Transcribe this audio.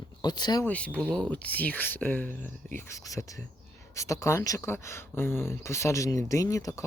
Оце ось було у цих, як сказати, стаканчика, посаджені дині така.